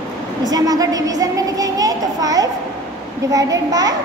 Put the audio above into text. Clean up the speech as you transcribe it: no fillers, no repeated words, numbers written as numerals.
इसे हम अगर डिवीज़न में लिखेंगे तो 5 डिवाइडेड बाय।